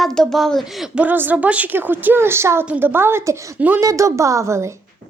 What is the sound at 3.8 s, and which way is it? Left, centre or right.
Speech, right.